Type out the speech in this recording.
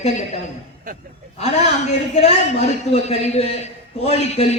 கெட்டவன். ஆனா அங்க இருக்கிற மருத்துவ கழிவு, கோழி கழிவு.